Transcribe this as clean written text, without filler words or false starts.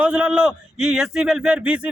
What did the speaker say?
రోజులలో ఈ SC welfare, BC.